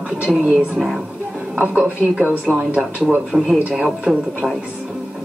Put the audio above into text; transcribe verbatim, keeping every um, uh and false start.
For two years now. I've got a few girls lined up to work from here to help fill the place.